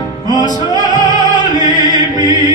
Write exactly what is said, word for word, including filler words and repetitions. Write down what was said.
O sole.